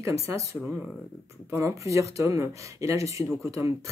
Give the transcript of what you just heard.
Comme ça, pendant plusieurs tomes. Et là, je suis donc au tome